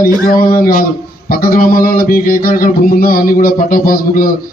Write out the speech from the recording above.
ఈ గ్రామమే కాదు, పక్క గ్రామాలలో మీకు ఎక్కడెక్కడ భూమి ఉన్నా అన్ని కూడా పట్టా పాస్బుక్ల.